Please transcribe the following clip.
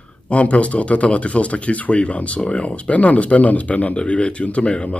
Och han påstår att detta var till första Kiss-skivan, så ja, spännande, spännande, spännande. Vi vet ju inte mer än vad